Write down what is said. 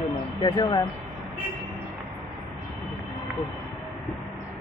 कैसे हो मैम?